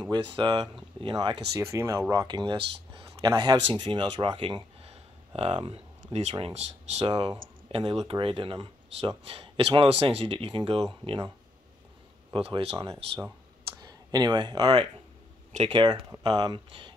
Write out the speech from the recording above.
With, you know, I can see a female rocking this, and I have seen females rocking these rings. So, and they look great in them. So it's one of those things you can go, you know, both ways on it. So anyway, all right, take care.